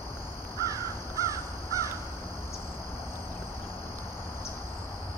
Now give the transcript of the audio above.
(no speech)